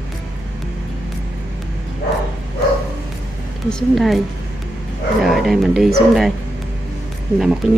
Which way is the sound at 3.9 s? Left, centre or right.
Centre.